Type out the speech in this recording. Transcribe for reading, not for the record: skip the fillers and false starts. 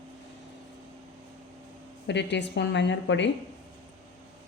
1 teaspoon മഞ്ഞൾപ്പൊടി.